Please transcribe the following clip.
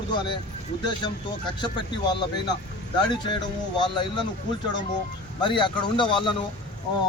అనే ఉద్దేశంతో కక్ష పెట్టి వాళ్ళపైన దాడి చేయడము, వాళ్ళ ఇళ్లను కూల్చడము, మరి అక్కడ ఉండే వాళ్ళను.